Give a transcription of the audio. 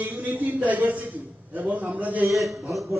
Unity in diversity এবং আমরা যে এক ভারতবর্ষ।